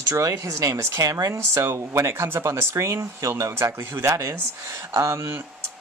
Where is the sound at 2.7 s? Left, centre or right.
Right.